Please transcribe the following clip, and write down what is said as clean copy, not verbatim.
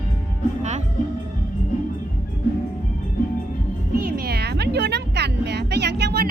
ฮะ นี่แหมมันอยู่น้ำกันแหมเป็นหยังจังว่า